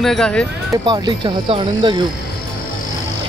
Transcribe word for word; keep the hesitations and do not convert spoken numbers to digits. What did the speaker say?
एक आहे. पहाटे चहाचा आनंद घेऊ.